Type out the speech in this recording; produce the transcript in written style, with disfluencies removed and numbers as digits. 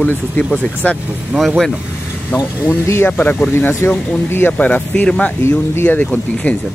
Sus tiempos exactos, no es bueno. No, un día para coordinación, un día para firma y un día de contingencia.